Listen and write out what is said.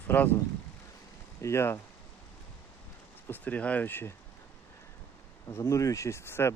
Фразу. І я, спостерігаючи, занурюючись в себе.